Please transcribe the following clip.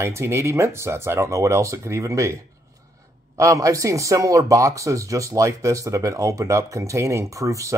1980 mint sets. I don't know what else it could even be. I've seen similar boxes just like this that have been opened up containing proof